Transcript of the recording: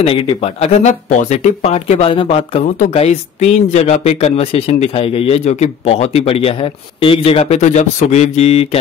Negative part. अगर मैं positive part के बारे में बात करूं तो गाइस 3 जगह पे कन्वर्सेशन दिखाई गई है जो कि बहुत ही बढ़िया है। एक जगह पे तो जब सुग्रीव जी